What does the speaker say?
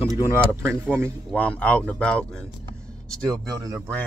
Gonna be doing a lot of printing for me while I'm out and about and still building a brand.